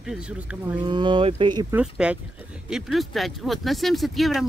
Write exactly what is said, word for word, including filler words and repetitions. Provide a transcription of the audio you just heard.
В русском магазине. Ну и, и плюс пять. И плюс пять. Вот, на семьдесят евро.